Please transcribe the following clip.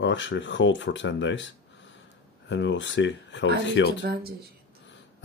I'll actually hold for 10 days and we'll see how it healed. I need to bandage it.